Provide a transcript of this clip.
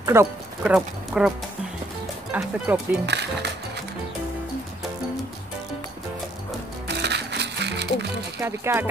กรบกรบกรบ อ่ะไปกรบดิน โอ้โหกล้าไปกล้า